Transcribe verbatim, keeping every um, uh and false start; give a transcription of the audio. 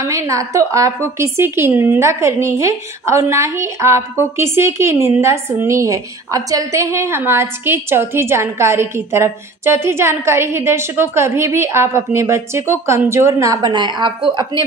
में ना तो आपको किसी की निंदा करनी है और ना ही आपको किसी की निंदा सुननी है। अब चलते हैं हम आज की चौथी जानकारी की तरफ। चौथी जानकारी है दर्शकों, कभी भी आप अपने बच्चे को कमज़ोर ना बनाएं। आपको अपने।